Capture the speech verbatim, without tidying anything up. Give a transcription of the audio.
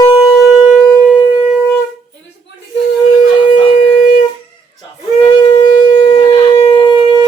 এই বেশি পণ্ডিত হয়ে যাবে। চাষা।